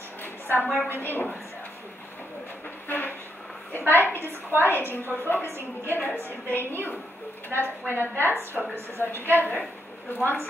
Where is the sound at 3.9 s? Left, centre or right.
Left.